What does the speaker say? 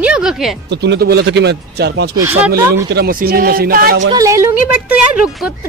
नहीं होगा क्या? तो तूने तो बोला था कि मैं 4-5 को एक साथ में ले लूंगी, तेरा मशीन में मशीना पड़ा हुआ है। को ले लूंगी, बट तू यार रुक।